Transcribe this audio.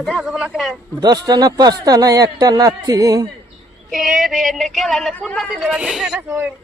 দেখা যাবো না কে? 10টা না 5টা না একটা নাতি। এ রে নে কেলা না কোন নাতি দেবান দিছে না।